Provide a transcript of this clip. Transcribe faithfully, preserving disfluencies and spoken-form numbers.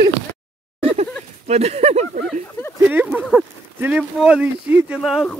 Телефон, телефон ищите нахуй.